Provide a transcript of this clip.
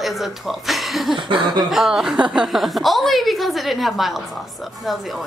Is a 12. Only because it didn't have mild sauce, though. That was the only.